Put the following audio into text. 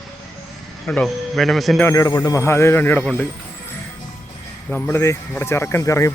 കണ്ടോ, വെനമസിന്റെ വണ്ടി കിടപ്പുണ്ട്, മഹാദേവ വണ്ടി കിടപ്പുണ്ട്. നമ്മളിതേ നമ്മുടെ ചെറുക്കൻ ഇറങ്ങി.